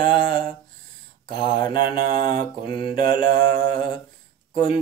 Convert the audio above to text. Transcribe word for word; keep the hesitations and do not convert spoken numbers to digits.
कानन कुंडल.